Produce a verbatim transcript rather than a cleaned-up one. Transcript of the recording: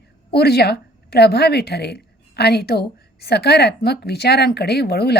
ऊर्जा प्रभावी ठरेल आणि तो सकारात्मक विचारांकडे वळू.